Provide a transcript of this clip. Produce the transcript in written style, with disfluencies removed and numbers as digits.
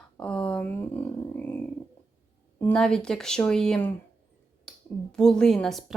Навіть якщо і були насправді.